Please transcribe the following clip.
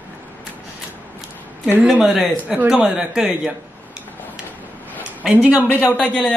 എല്ലാം മധുര, ഒക്കെ മധുര, ഒക്കെ കഴിക്കാം. Engine complete ഔട്ടാക്കിയാലേ.